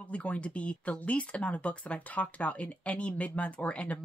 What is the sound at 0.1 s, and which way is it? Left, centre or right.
Speech, left.